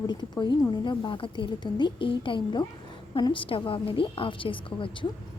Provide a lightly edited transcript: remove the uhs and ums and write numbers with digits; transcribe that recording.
ఉడికిపోయి నూనెలో బాగా తేలుతుంది. ఈ టైంలో మనం స్టవ్ అనేది ఆఫ్ చేసుకోవచ్చు.